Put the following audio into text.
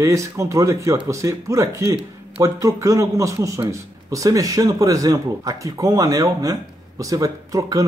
É esse controle aqui, ó, que você por aqui pode trocando algumas funções. Você mexendo, por exemplo, aqui com o anel, né? Você vai trocando.